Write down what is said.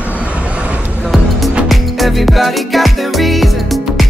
Everybody got their reason.